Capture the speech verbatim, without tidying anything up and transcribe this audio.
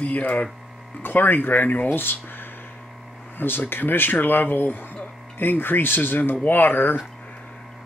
The uh, chlorine granules, as the conditioner level increases in the water,